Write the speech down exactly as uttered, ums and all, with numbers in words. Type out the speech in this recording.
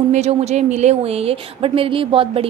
में जो मुझे मिले हुए हैं ये, बट मेरे लिए बहुत बड़ी।